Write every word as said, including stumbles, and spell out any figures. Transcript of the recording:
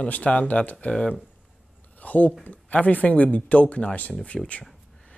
Understand that uh, whole everything will be tokenized in the future.